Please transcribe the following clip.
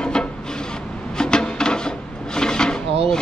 All of